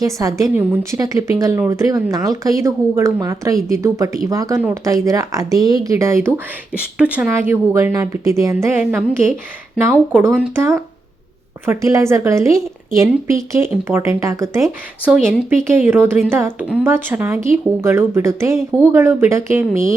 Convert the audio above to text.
ಸಾಧ್ಯ. ನೀವು ಮುಂಚಿನ ಕ್ಲಿಪ್ಪಿಂಗಲ್ಲಿ ನೋಡಿದ್ರಿ, ಒಂದು 4-5 ಹೂಗಳು ಮಾತ್ರ ಇದ್ದಿದ್ದು. ಬಟ್ ಇವಾಗ ನೋಡ್ತಾ ಇದ್ದೀರಾ, ಅದೇ ಗಿಡ ಇದು ಎಷ್ಟು ಚೆನ್ನಾಗಿ ಹೂಗಳನ್ನ ಬಿಟ್ಟಿದೆ ಅಂದರೆ, ನಮಗೆ ನಾವು ಕೊಡುವಂಥ ಫರ್ಟಿಲೈಸರ್ಗಳಲ್ಲಿ NPK important ಆಗುತ್ತೆ. ಸೊ NPK ಇರೋದ್ರಿಂದ ತುಂಬ ಚೆನ್ನಾಗಿ ಹೂಗಳು ಬಿಡುತ್ತೆ. ಹೂಗಳು ಬಿಡೋಕ್ಕೆ.